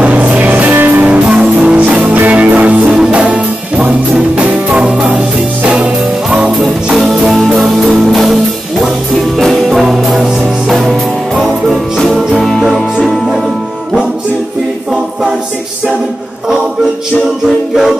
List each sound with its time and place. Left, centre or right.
0.0 s music: right
4.7 s music: centre
7.2 s music: centre
9.4 s music: centre